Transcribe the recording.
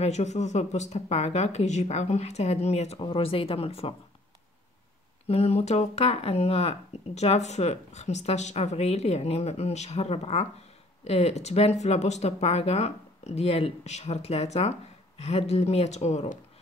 غيشوفوا في busta paga كيجي معاهم حتى هاد 100 اورو زايدة من الفوق. من المتوقع ان جا في 15 افريل، يعني من شهر 4، تبان في la busta paga ديال شهر 3 هاد 100 اورو.